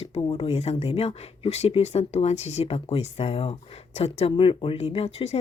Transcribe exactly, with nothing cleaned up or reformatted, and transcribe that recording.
봉으로 예상되며 육십일선 또한 지지받고 있어요. 저점을 올리며 추세.